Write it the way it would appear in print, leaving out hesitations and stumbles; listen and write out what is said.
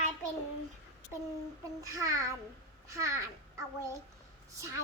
เป็นถ่านเอาไว้ใช้